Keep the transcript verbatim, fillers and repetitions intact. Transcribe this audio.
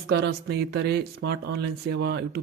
ನಮಸ್ಕಾರ ಸ್ನೇಹಿತರೆ, smart online ಸೇವಾ ಯೂಟ್ಯೂಬ್.